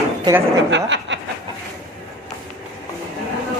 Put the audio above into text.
ঠিক আছে, thank you.